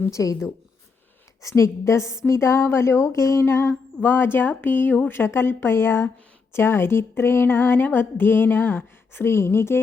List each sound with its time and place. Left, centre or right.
0.1 s speech: left
1.4 s a woman's voice: left